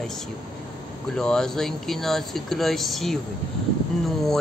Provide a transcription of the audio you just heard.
Красивый. Глазоньки наши красивые.